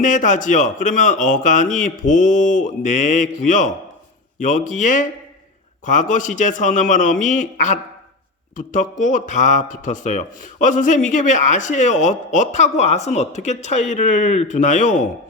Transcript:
보내다지요. 그러면 어간이 보내고요. 여기에 과거 시제 선어말어미 앗 붙었고 다 붙었어요. 선생님 이게 왜 앗이에요? 엇하고 앗은 어떻게 차이를 두나요?